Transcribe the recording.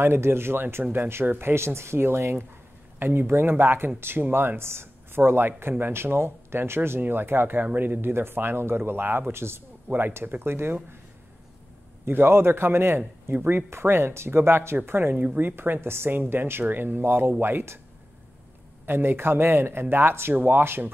A digital interim denture, patient's healing, and you bring them back in 2 months for like conventional dentures, and you're like, oh, okay, I'm ready to do their final and go to a lab, which is what I typically do. You go, oh, they're coming in. You reprint, you go back to your printer and you reprint the same denture in model white, and they come in, and that's your wash.